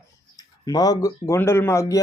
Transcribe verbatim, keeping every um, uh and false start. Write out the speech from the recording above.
મગ ગોંડલમાં અગિયાર.